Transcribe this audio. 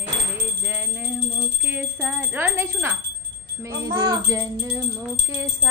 मेरे जन्म के साथ, नहीं सुना, मेरे जन्म के।